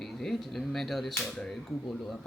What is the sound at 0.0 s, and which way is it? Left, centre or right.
Speech, centre.